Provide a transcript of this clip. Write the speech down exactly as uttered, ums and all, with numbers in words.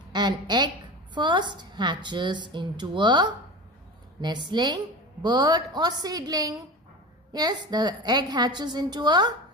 An egg first hatches into a nestling, bird or seedling. Yes, the egg hatches into a